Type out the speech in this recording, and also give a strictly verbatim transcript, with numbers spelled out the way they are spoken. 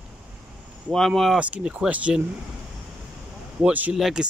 Why am I asking the question, what's your legacy?